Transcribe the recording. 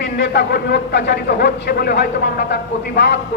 নেতা কর্মী অত্যাচারিত হচ্ছে বলে হয়তো আমরা তার প্রতিবাদ।